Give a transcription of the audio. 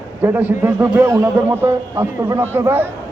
যেটা সিদ্ধান্ত হবে ওনাদের মতো কাজ করবেন আপনারা।